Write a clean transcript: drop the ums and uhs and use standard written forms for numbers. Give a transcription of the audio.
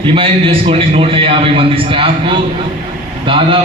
Imagine చేసుకోండి, 150 మంది staff దాదాపు.